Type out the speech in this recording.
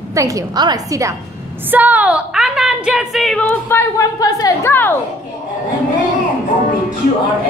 Thank you. All right, sit down. So, Anna and Jesse will find one person. Go! L M N O P Q R.